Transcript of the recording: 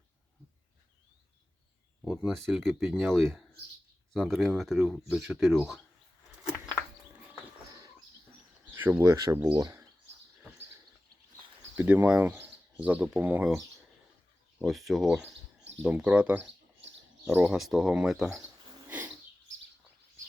От настільки підняли, сантиметрів до 4, щоб легше було. Підіймаємо за допомогою ось цього домкрата рогастого мета.